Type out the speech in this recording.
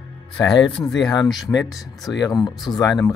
Verhelfen Sie Herrn Schmidt zu seinem